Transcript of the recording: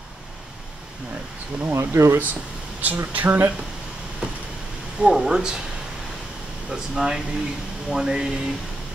Alright, so what I want to do is sort of turn it forwards. That's 90, 180.